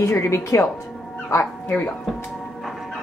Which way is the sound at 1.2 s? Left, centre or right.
Left.